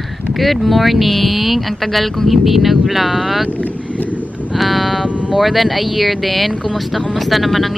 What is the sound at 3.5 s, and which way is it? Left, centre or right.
Speech, left.